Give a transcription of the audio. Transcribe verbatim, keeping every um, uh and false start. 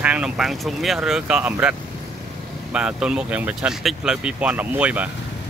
ហាងនំប៉័ងឈូកមាសឬក៏អម្រិតបាទទល់មុខរៀងប្រឆិតតិចផ្លូវពីរពាន់ដប់មួយបាទ។